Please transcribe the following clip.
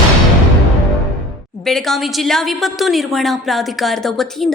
ಬೆಳಗಾವಿ ಜಿಲ್ಲಾ ವಿಪತ್ತು ನಿರ್ವಹಣಾ ಪ್ರಾಧಿಕಾರದ ವತಿಯಿಂದ.